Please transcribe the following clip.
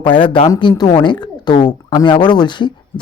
পায়রার দাম কিন্তু অনেক। তো আমি আবারও বলছি,